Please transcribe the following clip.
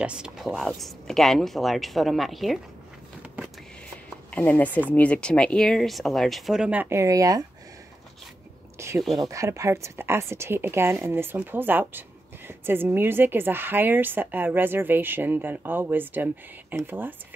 Just pull outs again with a large photo mat here. And then this is Music to My Ears, a large photo mat area. Cute little cut-aparts with the acetate again, and this one pulls out. It says, music is a higher reservation than all wisdom and philosophy.